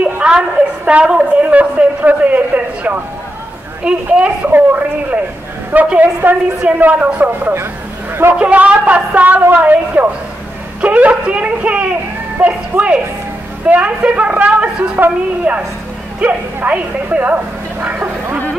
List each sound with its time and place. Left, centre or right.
0.0 s a sound: centre
0.8 s a child's voice: centre
3.8 s a child's voice: centre
4.5 s a child's voice: right
8.1 s a man's voice: right
8.4 s a child's voice: centre